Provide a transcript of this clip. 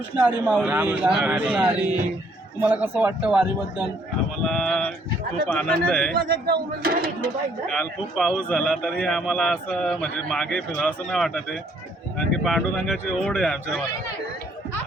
कृष्ण हरी माऊली, रामकृष्ण हरी. तुम्हाला कसं वाटतं वारीबद्दल? आम्हाला खूप आनंद आहे. काल खूप पाऊस झाला तरी आम्हाला असं म्हणजे मागे फिरावं असं नाही वाटत आहे, कारण की पांडुरंगाची ओढ आहे आमच्या मनात.